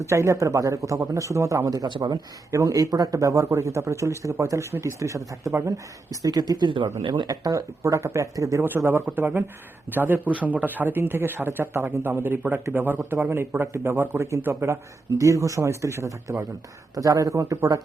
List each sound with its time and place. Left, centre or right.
0.0 s speech: right
1.9 s speech: right
2.5 s speech: right
6.2 s speech: right
7.3 s speech: right
8.9 s speech: right